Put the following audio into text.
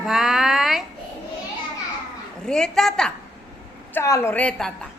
ભાઈ રહેતા હતા. ચાલો, રહેતા હતા.